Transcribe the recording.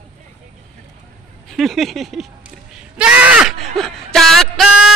Nah, cakep.